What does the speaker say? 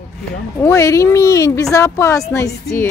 Ой, ремень безопасности.